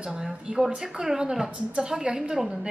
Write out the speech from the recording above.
잖아요. 이거를 체크를 하느라 진짜 사기가 힘들었는데.